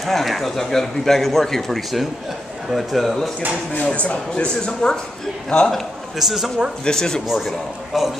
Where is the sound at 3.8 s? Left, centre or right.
Left.